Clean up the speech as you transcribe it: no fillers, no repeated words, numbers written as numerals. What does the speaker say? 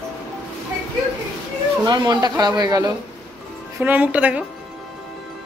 সোনার মনটা খারাপ হয়ে গেল। সোনার মুখটা দেখো।